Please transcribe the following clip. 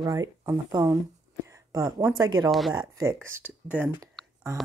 Right on the phone. But once I get all that fixed, then